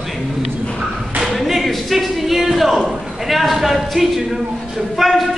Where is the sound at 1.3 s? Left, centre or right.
Centre.